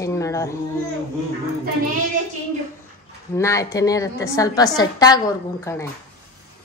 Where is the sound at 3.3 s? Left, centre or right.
Centre.